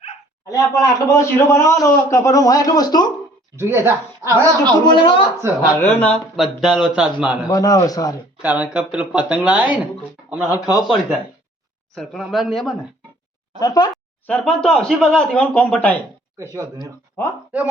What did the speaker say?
અલ્યા, પણ આટલો બધો શીરો બનાવવાનો, કપડમાં હોય આટલું વસ્તુ? જોઈએ જા. બધા જુઠ્ઠું બોલે રો. અરે ના, બધા લોચા જ મારે. બનાવો સારે. કારણ કે પેલો પતંગ લાવે ને, હમણાં હાલ ખબર પડી જાય. સરપંચ હમણાં નહીં બને. સરપંચ તો આવશે બગા, દીવાન કોમ પટાય. કશું વાંધો નહીં. હો. એ.